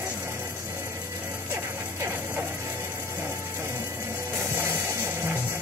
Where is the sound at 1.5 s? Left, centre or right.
Right.